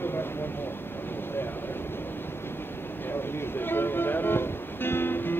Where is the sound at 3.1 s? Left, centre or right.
Left.